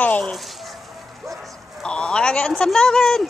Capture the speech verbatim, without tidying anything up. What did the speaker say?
Oh, I'm getting some loving.